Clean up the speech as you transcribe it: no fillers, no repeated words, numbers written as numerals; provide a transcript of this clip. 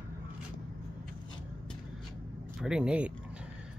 Pretty neat.